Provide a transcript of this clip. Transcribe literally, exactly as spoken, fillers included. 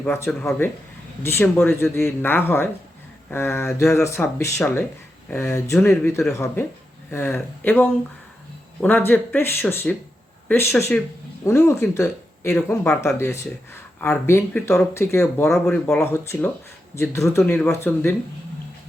নির্বাচন হবে। ডিসেম্বরে যদি না হয়, দুই হাজার ছাব্বিশ সালে জুনের ভিতরে হবে। এবং ওনার যে প্রেস সচিব প্রেস সচিব উনিও কিন্তু এরকম বার্তা দিয়েছে। আর বিএনপির তরফ থেকে বরাবরই বলা হচ্ছিল যে দ্রুত নির্বাচন দিন।